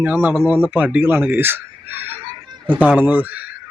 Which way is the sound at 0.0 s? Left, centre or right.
Right.